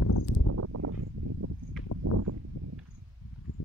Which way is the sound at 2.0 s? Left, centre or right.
Right.